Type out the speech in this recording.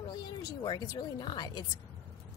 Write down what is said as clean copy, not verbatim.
Really energy work. It's really not. It's